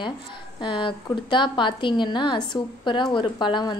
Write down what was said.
கொடுத்தா பார்த்தீங்கன்னா சூப்பராக ஒரு பழம் வந்து.